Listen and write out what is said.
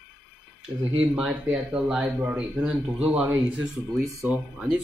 그래서 he might be at the library. 그는 도서관에 있을 수도 있어. 아닐